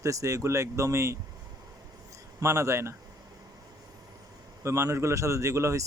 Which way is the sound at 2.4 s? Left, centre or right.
Right.